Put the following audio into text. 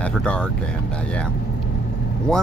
After dark, and yeah.